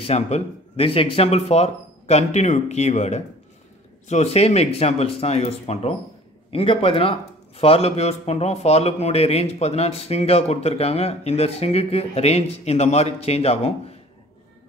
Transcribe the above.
Example, this example for continue keyword. So same examples தான் use பண்ணுறோம். இங்கே பார்த்தீங்கன்னா for loop use பண்ணுறோம். ஃபார் லூப்னுடைய ரேஞ்ச் பார்த்தீங்கன்னா ஸ்ட்ரிங்காக கொடுத்துருக்காங்க. இந்த ஸ்ட்ரிங்குக்கு ரேஞ்ச் இந்த மாதிரி சேஞ்ச் ஆகும்.